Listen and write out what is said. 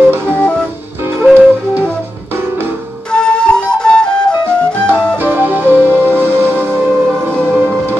(no speech)